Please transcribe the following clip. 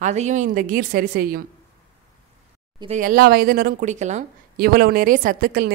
அதையும் இந்த கீர் சரி செய்யும். இதை எல்லா வயதினரும் குடிக்கலாம். இவ்வளவு நிறைய சத்துக்கள்.